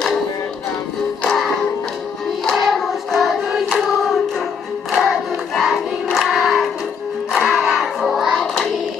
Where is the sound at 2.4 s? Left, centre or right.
Centre.